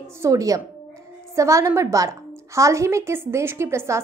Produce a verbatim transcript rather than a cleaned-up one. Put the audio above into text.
Sodium. सवाल number बारह, हाल ही में किस देश की प्रशासनिक